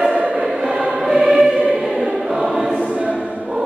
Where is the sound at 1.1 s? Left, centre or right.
Centre.